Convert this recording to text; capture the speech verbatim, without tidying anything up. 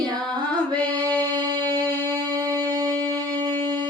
आवे।